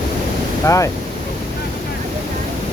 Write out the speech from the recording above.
ไป